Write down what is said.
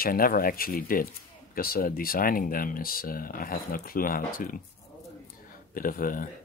I never actually did, because designing them is, I have no clue how to. Bit of a